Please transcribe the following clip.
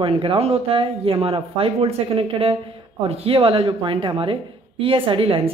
Point ground होता है, ये हमारा 5 वोल्ट से कनेक्टेड है और ये वाला जो पॉइंट है हमारे PSID line.